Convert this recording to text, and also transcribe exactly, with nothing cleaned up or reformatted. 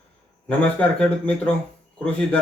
નમસ્કાર ખેડૂત મિત્રો, કૃષિ.